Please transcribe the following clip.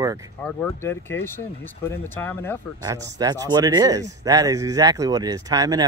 Work. Hard work, dedication. He's put in the time and effort. That's what it is. That is exactly what it is. Time and effort.